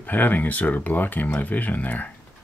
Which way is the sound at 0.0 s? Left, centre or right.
Left.